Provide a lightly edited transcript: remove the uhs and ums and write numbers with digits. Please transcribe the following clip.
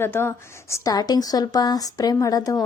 ಅದು ಸ್ಟಾರ್ಟಿಂಗ್ ಸ್ವಲ್ಪ ಸ್ಪ್ರೇ ಮಾಡೋದು.